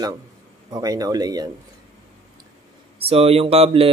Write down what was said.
Lang. Okay na uli yan. So, yung kable,